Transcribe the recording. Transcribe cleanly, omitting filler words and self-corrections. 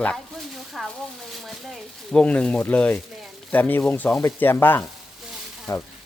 หลายคนอยู่ค่ะวงหนึ่งเหมือนเลย วงหนึ่งหมดเลย แม่น แต่มีวงสองไปแจมบ้าง แม่นค่ะ ครับ